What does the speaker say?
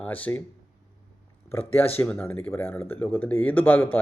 ആശയും പ്രത്യാശയും എന്നാണ് എനിക്ക് പറയാനുള്ളത്. ലോകത്തിന്റെ ഏത് ഭാഗത്തായാലും.